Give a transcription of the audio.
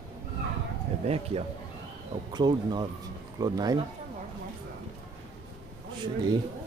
É bem aqui, ó. É o Cloud 9. Cloud 9. Cheguei.